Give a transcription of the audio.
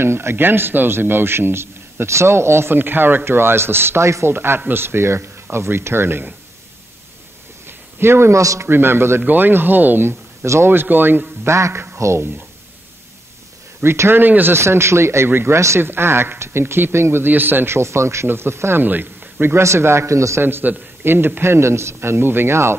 Against those emotions that so often characterize the stifled atmosphere of returning. Here we must remember that going home is always going back home. Returning is essentially a regressive act in keeping with the essential function of the family. Regressive act in the sense that independence and moving out.